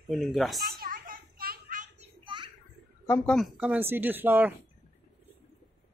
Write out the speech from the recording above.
Winning grass. Come, come, come and see this flower.